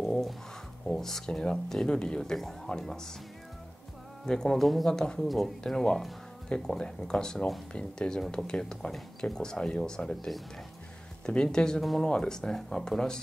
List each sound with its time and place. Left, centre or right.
0.0 s a sound: centre
0.8 s speech: centre
2.3 s speech: centre
4.3 s speech: centre
7.7 s speech: centre